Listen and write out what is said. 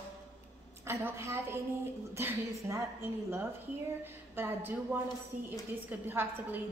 I don't have any, there is not any love here, but I do want to see if this could possibly